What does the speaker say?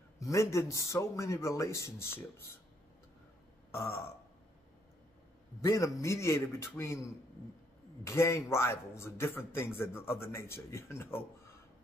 Mending so many relationships. Being a mediator between gang rivals and different things of the nature, you know.